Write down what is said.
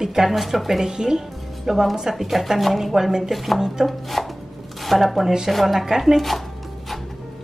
Picar nuestro perejil, lo vamos a picar también igualmente finito para ponérselo a la carne.